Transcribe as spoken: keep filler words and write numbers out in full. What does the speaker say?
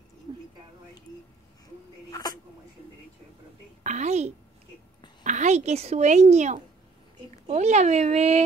Implicado allí un derecho como es el derecho de protesta. ¡Ay! ¡Ay, qué sueño! Hola, bebé.